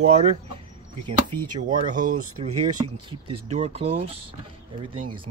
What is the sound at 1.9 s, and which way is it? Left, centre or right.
Speech, right.